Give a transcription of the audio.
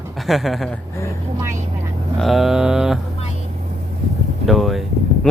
ผู้ใหม่ไปน่ะ เออ ผู้ใหม่ โดย